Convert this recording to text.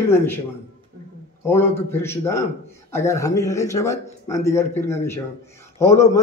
Намешавам. Ҳоло ки пир шудам, агар ҳамин хел шавад, ман дигар пир намешавам. Ҳоло.